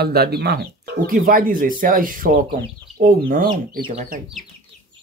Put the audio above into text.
De marrom. O que vai dizer se elas chocam ou não, eita, vai cair.